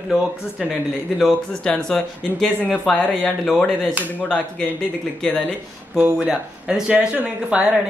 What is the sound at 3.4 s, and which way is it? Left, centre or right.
Speech, centre.